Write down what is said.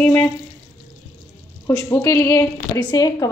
मैं खुशबू के लिए, और इसे।